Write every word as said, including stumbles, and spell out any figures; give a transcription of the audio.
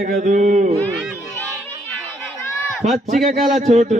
కలగదు. పచ్చిక గల చోటు.